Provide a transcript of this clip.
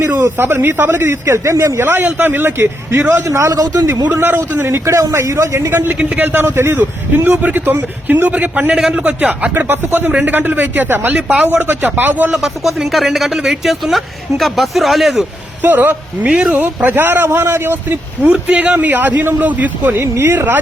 మీరు మీ సభలకి తీసుకెళ్తే మేము ఎలా వెళ్తాం ఇళ్ళకి? ఈ రోజు 4 అవుతుంది, 3:30 అవుతుంది, నేను ఇక్కడే ఉన్నా. ఈ రోజు ఎన్ని గంటలకి ఇంటికి వెళ్తానో తెలియదు. హిందూపూర్కి 12 గంటలకు వచ్చా, అక్కడ బస్సు కోసం 2 గంటలు వెయిట్ చేశా. మళ్ళీ పావుగోడకు వచ్చా, పావుగోడలో బస్సు కోసం ఇంకా 2 గంటలు వెయిట్ చేస్తున్నా, ఇంకా బస్సు రాలేదు. సో మీరు ప్రజా రవాణా వ్యవస్థని పూర్తిగా మీ ఆధీనంలోకి తీసుకొని మీ